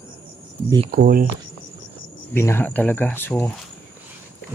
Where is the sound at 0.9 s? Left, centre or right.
Right.